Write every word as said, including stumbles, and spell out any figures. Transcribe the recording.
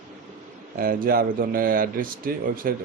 যে আবেদনের অ্যাড্রেসটি ওয়েবসাইট।